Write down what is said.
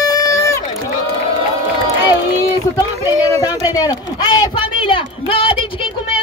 É isso, tão aprendendo, tão aprendendo. Aê, família, na ordem de quem começou.